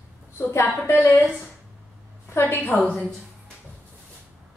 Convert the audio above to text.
So capital is 30,000.